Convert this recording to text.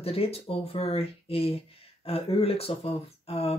Verdriet over een huwelijks- of een